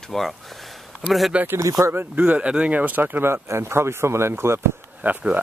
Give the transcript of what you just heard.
Tomorrow. I'm gonna head back into the apartment, do that editing I was talking about, and probably film an end clip after that.